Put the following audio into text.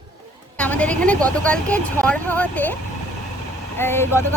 আমাদের এখানে গতকালকে ঝড় হাওয়াতে গতকাল।